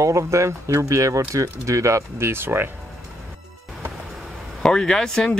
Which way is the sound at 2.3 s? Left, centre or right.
Right.